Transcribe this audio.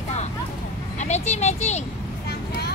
啊，没进没进。